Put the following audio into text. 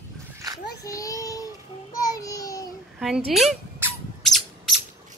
हाँ जी।